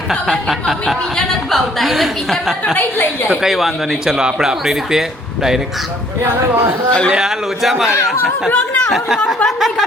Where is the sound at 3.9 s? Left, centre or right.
Centre.